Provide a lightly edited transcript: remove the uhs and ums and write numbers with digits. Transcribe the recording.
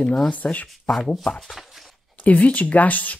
Finanças paga o pato. Evite gastos.